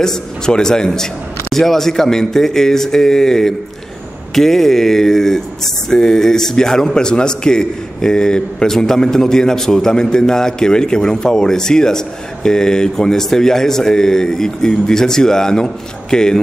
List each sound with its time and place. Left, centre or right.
0.0 s speech: centre